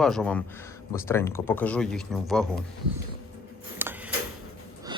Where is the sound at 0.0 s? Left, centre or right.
Centre.